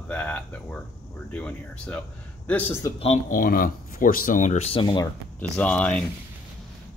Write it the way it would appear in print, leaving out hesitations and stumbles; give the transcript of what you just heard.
That we're doing here. So this is the pump on a four-cylinder, similar design.